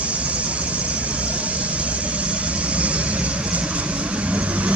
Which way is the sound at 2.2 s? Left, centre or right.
Right.